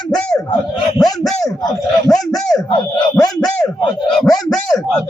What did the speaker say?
Vande Vande Vande Vande.